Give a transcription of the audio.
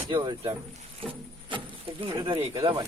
Делают так. Так, думаю, это рейка, давай.